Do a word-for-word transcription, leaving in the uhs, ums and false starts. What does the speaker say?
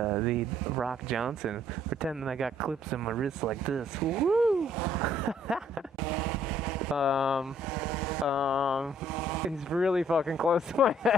Uh, the Rock Johnson, pretending I got clips in my wrist like this. Woo! um, um, he's really fucking close to my head.